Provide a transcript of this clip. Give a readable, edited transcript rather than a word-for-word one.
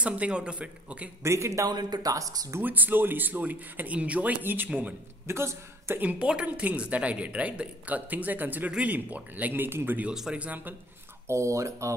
Something out of it, okay? Break it down into tasks, do it slowly, slowly, and enjoy each moment. Because the important things that I did, right? The things I considered really important, like making videos, for example, or